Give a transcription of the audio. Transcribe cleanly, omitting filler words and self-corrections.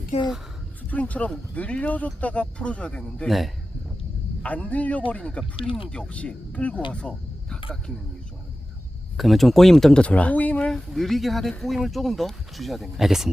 이렇게 스프링처럼 늘려줬다가 풀어줘야 되는데 네. 안 늘려버리니까 풀리는 게 없이 끌고 와서 다 깎이는 이유 중 하나입니다. 그러면 좀 꼬임을 좀 더 줘라. 꼬임을 느리게 하되 꼬임을 조금 더 주셔야 됩니다. 알겠습니다.